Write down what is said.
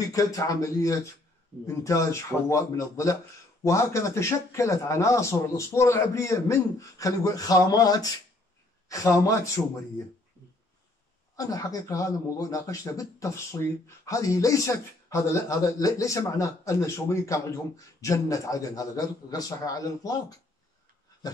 عملية إنتاج حواء من الضلع، وهكذا تشكلت عناصر الأسطورة العبرية من خلينا نقول خامات سومرية. أنا حقيقة هذا الموضوع ناقشته بالتفصيل. هذه ليست هذا ليس معناه أن السومريين كان عندهم جنة عدن، هذا غير صحيح على الإطلاق.